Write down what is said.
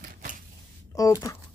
Hop.